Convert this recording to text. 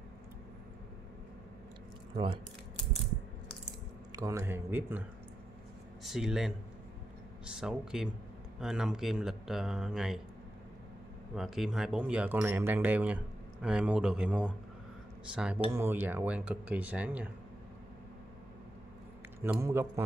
Rồi con này hàng VIP nè, Silen 6 kim, 5 kim lịch ngày và kim 24 giờ. Con này em đang đeo nha, ai mua được thì mua. Size 40, dạ quang cực kỳ sáng nha. Núm góc.